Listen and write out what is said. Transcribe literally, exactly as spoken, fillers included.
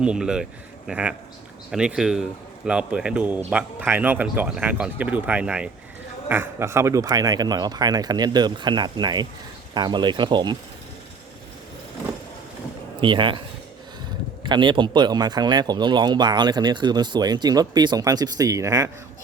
มุมเลยนะฮะ อันนี้คือเราเปิดให้ดูภายนอกกันก่อนนะฮะ ก่อนที่จะไปดูภายใน อ่ะ เราเข้าไปดูภายในกันหน่อยว่าภายในคันนี้เดิมขนาดไหน ตามมาเลยครับผม นี่ฮะ คันนี้ผมเปิดออกมาครั้งแรกผมต้องร้องว้าวเลยคันนี้คือมันสวยจริงๆ รถปี สองพันสิบสี่ นะฮะ